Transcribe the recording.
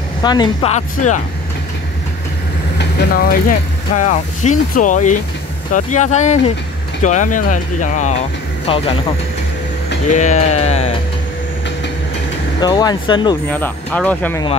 308次啊！跟南回线开往新左营的地下三线型9辆变成自强号，超感动，耶！的万盛路平交道，阿罗小明嘛。